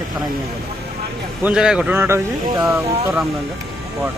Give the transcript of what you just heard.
থানায় নিয়ে গেল। কোন জায়গায় ঘটনাটা হয়েছে? এটা উত্তর রামগঞ্জ। কোয়ার্টার।